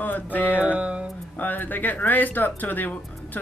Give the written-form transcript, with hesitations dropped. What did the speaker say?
Oh dear. They get raised up to the